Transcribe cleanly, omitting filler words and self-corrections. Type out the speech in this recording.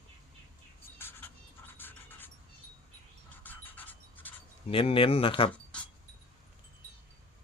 เน้นๆนะครับ